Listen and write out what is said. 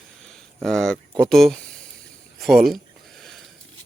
কত ফল।